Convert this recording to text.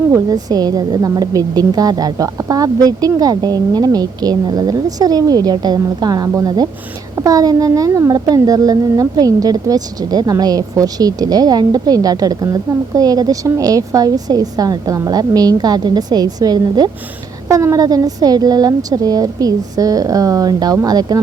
കൂടുതൽ സെയിൽ ചെയ്തത് നമ്മുടെ വെഡ്ഡിങ് കാർഡാട്ടോ. അപ്പോൾ ആ വെഡ്ഡിങ് കാർഡ് എങ്ങനെ മേക്ക് ചെയ്യുന്നുള്ളതൊരു ചെറിയ വീഡിയോ ആയിട്ടാണ് നമ്മൾ കാണാൻ പോകുന്നത്. അപ്പോൾ ആദ്യം തന്നെ നമ്മുടെ പ്രിന്ററിൽ നിന്നും പ്രിന്റ് എടുത്ത് വെച്ചിട്ട് നമ്മൾ A4 ഷീറ്റിൽ രണ്ട് പ്രിന്റ് ആയിട്ട് എടുക്കുന്നത്. നമുക്ക് ഏകദേശം A5 സൈസാണ് കേട്ടോ നമ്മളെ മെയിൻ കാർഡിന്റെ സൈസ് വരുന്നത്. അപ്പോൾ നമ്മുടെ അതിന്റെ സൈഡിലെല്ലാം ചെറിയൊരു പീസ് ഉണ്ടാവും, അതൊക്കെ.